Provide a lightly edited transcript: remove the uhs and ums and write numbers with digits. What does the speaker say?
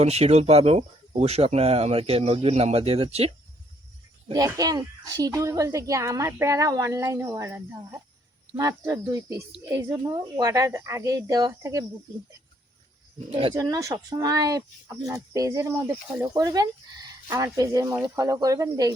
Schedule পাবো অবশ্যই আপনার আমাকে নক দিবেন, নাম্বার দিয়ে যাচ্ছি। দেখেন, শিডিউল বলতে কি, আমার পেয়ারা অনলাইনে অর্ডার দেওয়া হয় মাত্র 2 পিস, এই জন্য অর্ডার আগেই দেওয়া থাকে, বুকিং থাকে। এই জন্য সবসময় আপনার পেজের মধ্যে ফলো করবেন, আমার পেজের মধ্যে ফলো করবেন।